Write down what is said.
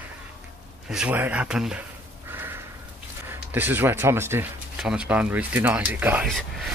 This is where it happened. This is where Thomas Boundaries denies it, guys.